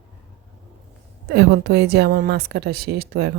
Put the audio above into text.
এখন তো এই যে আমার মাছ কাটা শেষ, তো এখন।